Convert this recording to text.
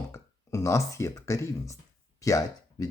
У нас є така рівність. 5.